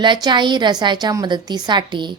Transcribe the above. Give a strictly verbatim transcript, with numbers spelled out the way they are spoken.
मुलाची आई रसाळच्या मदतीसाठी.